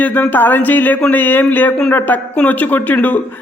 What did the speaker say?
తాళం చేయి లేకుండా ఏం లేకుండా టక్కున వచ్చి కొట్టిండు.